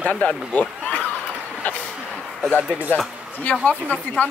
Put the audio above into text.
Tante angeboten. Also hat wir gesagt, wir hoffen, dass die Tante